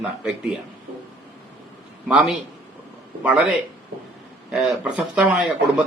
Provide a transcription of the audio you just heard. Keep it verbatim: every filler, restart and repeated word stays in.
വ്യക്തിയാണ്. മാമി വളരെ പ്രശസ്തമായ കുടുംബ.